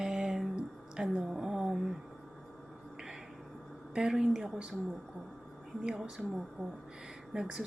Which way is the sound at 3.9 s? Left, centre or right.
Centre.